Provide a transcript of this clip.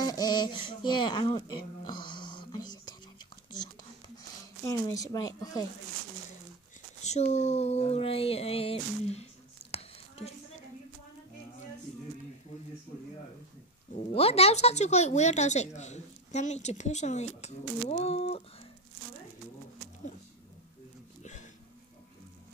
Yeah, I don't. Oh, I need to tell her to shut up. Anyways, right, okay. So, right, what? That was actually quite weird. I was like, that makes you push. I'm like, what?